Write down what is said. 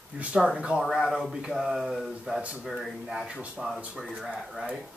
You're starting in Colorado because that's a very natural spot. It's where you're at, right?